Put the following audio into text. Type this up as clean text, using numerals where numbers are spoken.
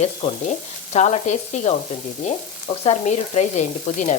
చేసుకోండి, చాలా టేస్టీగా ఉంటుంది ఇది. ఒకసారి మీరు ట్రై చేయండి పుదీనా.